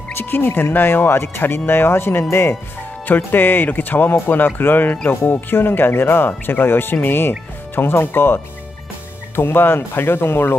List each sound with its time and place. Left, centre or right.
0.1 s speech: left